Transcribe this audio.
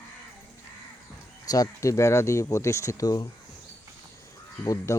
চারটি বেড়া দিয়ে প্রতিষ্ঠিত বুদ্ধ।